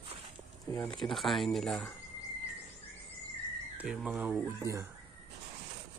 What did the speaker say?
Yan, kinakain nila. Ito yung mga uod niya.